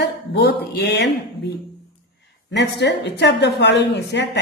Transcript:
Both A and B. Next, which of the following is a